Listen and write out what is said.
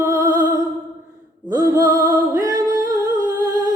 Li bavê min.